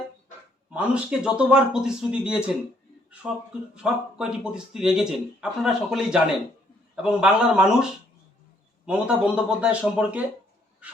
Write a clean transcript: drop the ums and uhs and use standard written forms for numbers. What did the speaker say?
মানুষকে যতবার প্রতিশ্রুতি দিয়েছেন সব কয়টি প্রতিশ্রুতি রেখেছেন, আপনারা সকলেই জানেন। এবং বাংলার মানুষ মমতা বন্দ্যোপাধ্যায় সম্পর্কে।